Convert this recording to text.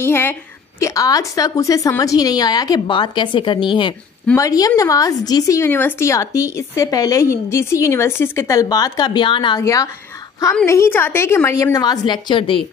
है कि आज तक उसे समझ ही नहीं आया कि बात कैसे करनी है। मरियम नवाज जीसी यूनिवर्सिटी आती, इससे पहले ही जीसी यूनिवर्सिटी के तलबात का बयान आ गया, हम नहीं चाहते कि मरियम नवाज लेक्चर दे।